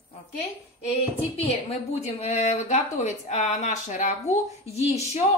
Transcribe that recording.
Окей. И теперь мы будем готовить наше рагу еще.